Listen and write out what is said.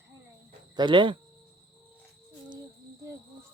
তাইলে?